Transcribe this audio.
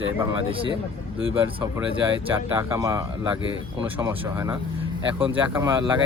বাংলাদেশে দুইবার সফরে যায়, 4টা আকামা লাগে, কোনো সমস্যা হয় না। এখন যে আকামা লাগাই।